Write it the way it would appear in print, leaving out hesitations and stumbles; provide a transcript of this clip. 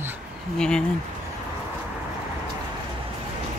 Ayan.